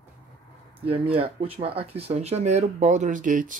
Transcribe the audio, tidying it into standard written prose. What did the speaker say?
E a minha última aquisição de janeiro, Baldur's Gate.